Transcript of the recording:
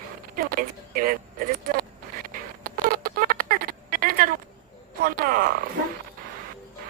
จะทุก คนอ่ะ